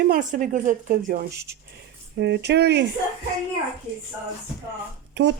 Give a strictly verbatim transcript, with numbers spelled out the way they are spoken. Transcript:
I możesz sobie gazetkę wziąć. Y, Czyli Ziemniaki są. Tu.